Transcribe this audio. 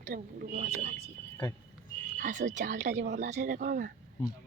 একটা বুড়ো মাছ লাগছে। কাই? আর সব জালটা যে বাঁধা আছে দেখো না। হুম।